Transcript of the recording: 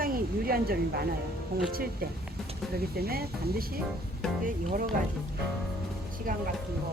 상당히 유리한 점이 많아요. 공을 칠 때. 그렇기 때문에 반드시 이렇게 여러 가지 시간 같은 거.